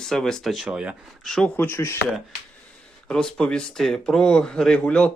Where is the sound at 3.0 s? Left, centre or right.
Centre.